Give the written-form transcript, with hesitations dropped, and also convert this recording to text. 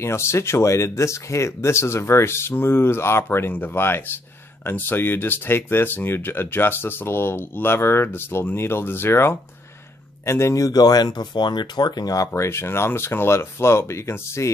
situated, this is a very smooth operating device. And so you just take this and you adjust this little lever, this little needle to zero, and then you go ahead and perform your torquing operation. And I'm just going to let it float, but you can see